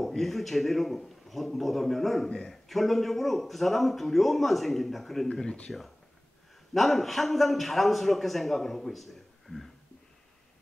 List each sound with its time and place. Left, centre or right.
0.0 s a man's voice: centre
2.2 s a man's voice: centre
2.5 s a man's voice: centre
5.3 s speech: centre
6.7 s a man's voice: centre